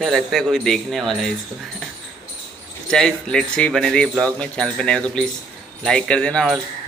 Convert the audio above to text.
लगता है कोई देखने वाला है इसको। चलिए let's see, बने रहिए ब्लॉग में। चैनल पे नए हो तो प्लीज़ लाइक कर देना और।